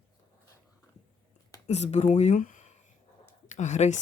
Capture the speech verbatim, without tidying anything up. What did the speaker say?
Зброю, агресію.